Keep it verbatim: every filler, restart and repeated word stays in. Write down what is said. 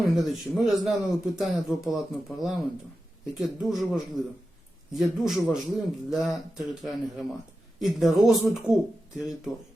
Глядачі, ми розглянули питання двопалатного парламенту, яке дуже важливе, є дуже важливим для територіальних громад і для розвитку територій.